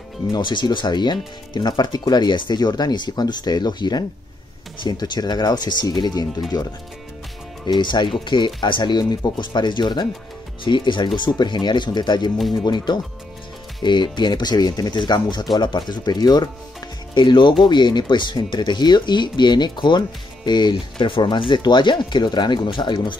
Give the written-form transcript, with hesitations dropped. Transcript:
No sé si lo sabían, tiene una particularidad este Jordan y es que cuando ustedes lo giran 180 grados se sigue leyendo el Jordan. Es algo que ha salido en muy pocos pares Jordan, ¿sí? Es algo súper genial, es un detalle muy muy bonito. Viene pues evidentemente es gamuza toda la parte superior. El logo viene pues entretejido y viene con el performance de toalla, que lo traen algunos.